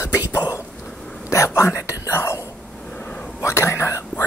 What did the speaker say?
The people that wanted to know what kind of.